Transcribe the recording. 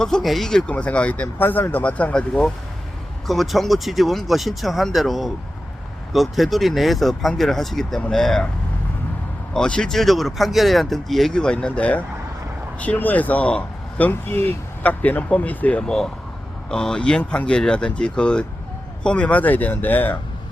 소송에 이길 것만 생각하기 때문에 판사님도 마찬가지고 그 청구 취지 원고 신청한 대로 그 테두리 내에서 판결을 하시기 때문에 실질적으로 판결에 의한 등기 예규가 있는데 실무에서 등기 딱 되는 폼이 있어요. 뭐 이행 판결이라든지 그 폼이 맞아야 되는데.